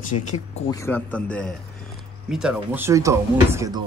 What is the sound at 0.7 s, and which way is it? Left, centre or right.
Speech, centre.